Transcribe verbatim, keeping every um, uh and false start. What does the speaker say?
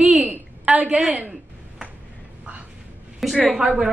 Me again. We should do a hardware.